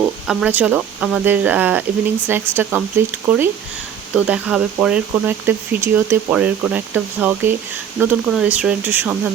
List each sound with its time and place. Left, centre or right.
0.0 s speech: centre